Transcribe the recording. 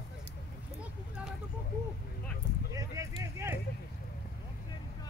Do boku, Klara, do boku! Jest, jest, jest, jest!